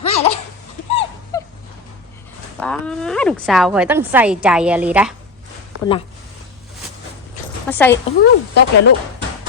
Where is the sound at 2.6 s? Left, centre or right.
Centre.